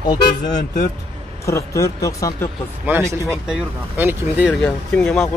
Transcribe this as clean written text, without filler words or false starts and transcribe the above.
614 44 99. 12 Mana telefon. Mingta yurgan. 12 mingda yurgan. Kimga ma'qul.